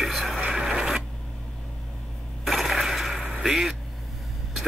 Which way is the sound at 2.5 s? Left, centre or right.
Centre.